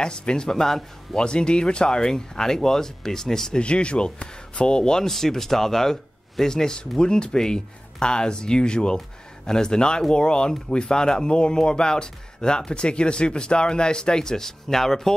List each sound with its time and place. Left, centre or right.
0.0 s speech: left
1.1 s speech: left; by 3.5 s centre
3.5 s speech: left
5.0 s speech: centre